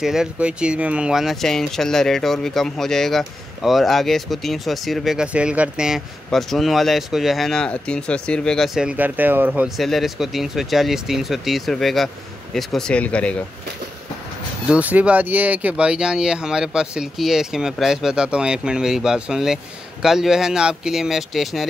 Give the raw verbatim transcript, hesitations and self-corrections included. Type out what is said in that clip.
Seller कोई चीज़ में मंगवाना चाहें इंशाल्लाह रेट और भी कम हो जाएगा। और आगे इसको तीन सौ अस्सी रुपये का सेल करते हैं, परचून वाला इसको जो है ना तीन सौ अस्सी रुपये का सेल करता है और होलसेलर इसको तीन सौ चालीस तीन सौ तीस रुपये का इसको सेल करेगा। दूसरी बात यह है कि भाईजान ये हमारे पास सिल्की है, इसकी मैं प्राइस बताता हूँ, एक मिनट मेरी बात सुन लें। कल जो है ना आपके लिए मैं स्टेशनरी।